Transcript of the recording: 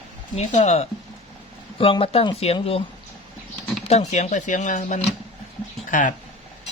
นี่ก็ ลองมาตั้งเสียงดู ตั้งเสียงไปเสียงมามัน ขาด